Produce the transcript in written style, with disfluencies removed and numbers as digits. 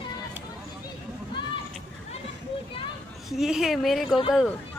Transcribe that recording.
ये है मेरे गॉगल।